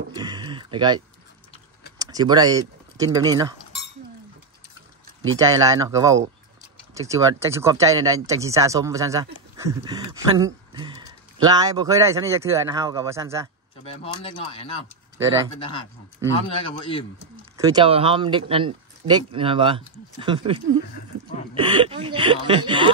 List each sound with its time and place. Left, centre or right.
0.1 s a sound: centre
2.0 s speech: centre
5.0 s a sound: right
5.8 s speech: centre
14.0 s speech: centre
16.3 s speech: centre
17.6 s speech: centre